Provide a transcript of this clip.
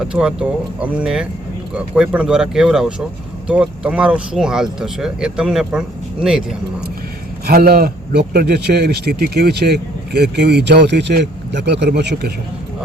અથવા તો અમને કોઈ પણ દ્વારા કહેવરાવશો તો તમારો શું હાલ થશે એ તમને પણ નહીં ધ્યાનમાં આવે. હાલ ડૉક્ટર જે છે એની સ્થિતિ કેવી છે, કે કેવી ઈજાઓ થઈ છે, દાખલ કરવામાં શું કહેશો?